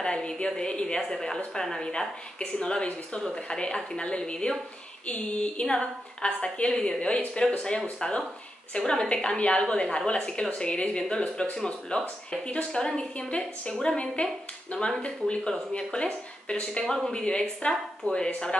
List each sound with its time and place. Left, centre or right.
0.0 s a woman's voice: centre
16.8 s a woman's voice: centre
17.1 s a woman's voice: centre